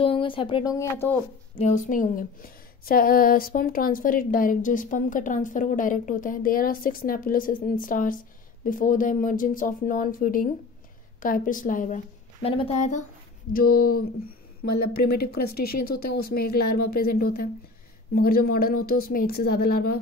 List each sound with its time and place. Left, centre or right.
0.0 s speech: left
1.6 s a woman's voice: left
15.0 s speech: left
15.7 s a woman's voice: left
16.0 s speech: left
17.0 s a woman's voice: left